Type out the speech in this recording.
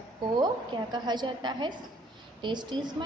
को क्या कहा जाता है? टेस्टिस।